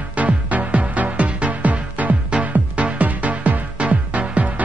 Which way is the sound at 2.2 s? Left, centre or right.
Right.